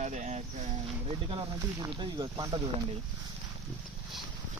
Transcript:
అదే red colour నుంచి తిరుగుతుంది. ఇగో పంట చూడండి.